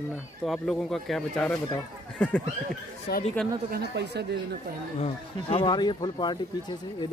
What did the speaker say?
तो आप लोगों का क्या विचार है बताओ। शादी करना तो कहना पैसा दे देना पहले। हाँ, अब आ रही है फुल पार्टी पीछे से। ये।